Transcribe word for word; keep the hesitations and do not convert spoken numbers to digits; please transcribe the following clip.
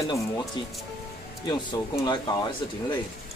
电动磨机，用手工来搞还是挺累。